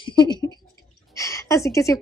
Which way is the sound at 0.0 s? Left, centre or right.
Centre.